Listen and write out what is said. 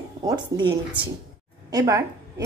Oats দিয়ে নিচ্ছি। এবার।